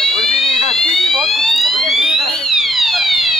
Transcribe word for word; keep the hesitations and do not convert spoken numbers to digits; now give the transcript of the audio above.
उर्फी जी इधर। जी बहुत खूबसूरत। उर्फी जी इधर।